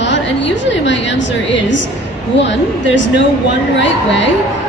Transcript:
And usually my answer is, one, there's no one right way.